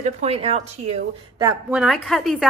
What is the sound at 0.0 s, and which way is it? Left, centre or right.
Speech, right.